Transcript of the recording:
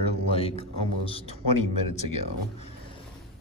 Like almost 20 minutes ago.